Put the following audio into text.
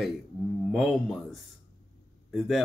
Wait, Momas. Is that